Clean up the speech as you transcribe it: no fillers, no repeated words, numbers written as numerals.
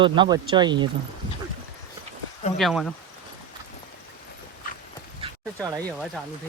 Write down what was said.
ના બચ્ચો આવી તો શું કહેવાનું, ચડાઈ હવે ચાલુ થઈ.